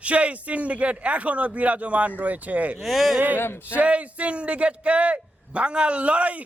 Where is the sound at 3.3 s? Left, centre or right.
Left.